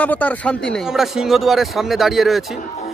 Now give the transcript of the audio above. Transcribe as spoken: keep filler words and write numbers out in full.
তার শান্তি নেই। আমরা সিংহদুয়ারের সামনে দাঁড়িয়ে রয়েছি।